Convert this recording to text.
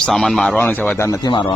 સામાન મારવાનો છે, વધારે નથી મારવાનો.